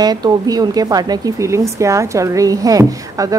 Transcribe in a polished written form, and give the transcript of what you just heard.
तो भी उनके पार्टनर की फीलिंग्स क्या चल रही हैं। अगर